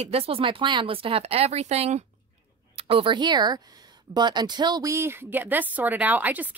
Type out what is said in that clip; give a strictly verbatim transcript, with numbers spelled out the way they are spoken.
This was my plan, was to have everything over here, but until we get this sorted out, I just